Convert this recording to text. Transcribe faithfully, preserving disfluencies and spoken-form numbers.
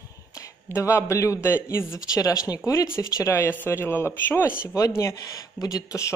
Два блюда из вчерашней курицы. Вчера я сварила лапшу, а сегодня будет тушенка.